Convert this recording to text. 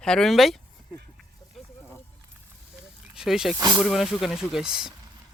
হ্যাঁ রহিম ভাই, সরিষা কি পরিমাণে শুকানে শুকাইছে।